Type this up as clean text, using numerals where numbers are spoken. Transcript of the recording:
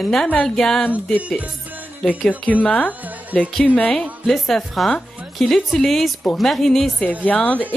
Un amalgame d'épices, le curcuma, le cumin, le safran, qu'il utilise pour mariner ses viandes.